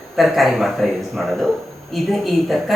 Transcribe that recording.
ತರಕಾರಿ ಮಾತ್ರ ಯೂಸ್ ಮಾಡೋದು. ಇದು ಈ ತರಕಾರಿ.